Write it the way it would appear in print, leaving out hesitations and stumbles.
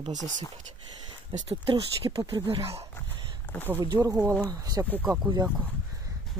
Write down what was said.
Засипати. Ось тут трошечки поприбирала, повидьоргувала всяку каку-вяку.